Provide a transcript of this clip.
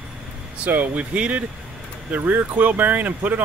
So we've heated the rear quill bearing and put it